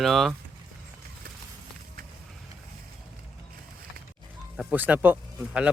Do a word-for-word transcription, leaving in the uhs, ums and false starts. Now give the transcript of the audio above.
Ano? Tapos na po. Hala.